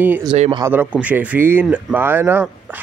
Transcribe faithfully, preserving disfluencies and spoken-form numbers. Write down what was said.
زي ما حضراتكم شايفين معانا.